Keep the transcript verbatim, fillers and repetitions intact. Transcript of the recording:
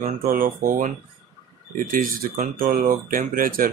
Control of oven. It is the control of temperature.